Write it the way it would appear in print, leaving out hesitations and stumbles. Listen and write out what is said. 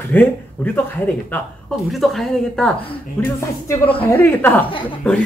그래? 우리도 가야 되겠다. 우리도 가야 되겠다. 우리도 사진 찍으러 가야 되겠다.